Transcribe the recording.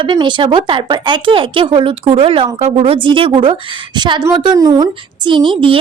মেশাবো। তারপর একে একে হলুদ গুঁড়ো, লঙ্কা গুঁড়ো, জিরে গুঁড়ো, স্বাদ মতো নুন, চিনি দিয়ে।